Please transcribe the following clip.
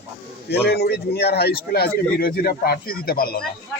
তেলেনুড়ি junior high স্কুলে আজকে বিরোধীরা প্রার্থী দিতে পারলো না।